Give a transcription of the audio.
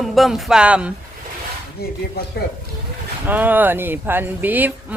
เบิ่มฟาร์ม นี่ Beefmaster อ๋อนี่พันธุ์ Beef.